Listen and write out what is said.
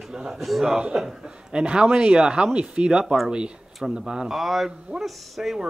So. And how many feet up are we from the bottom? I want to say we're